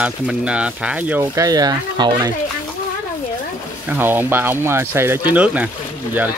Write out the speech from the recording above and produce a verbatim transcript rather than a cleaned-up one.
À, thì mình thả vô cái hồ này. Cái hồ ông ba ông xây để chứa nước nè. Giờ.